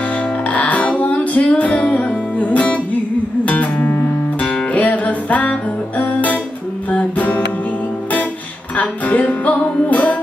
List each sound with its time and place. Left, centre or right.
0.1 s music: left
8.7 s music: left